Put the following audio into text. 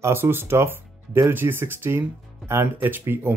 Asus TUF, Dell G16 and HP Omen.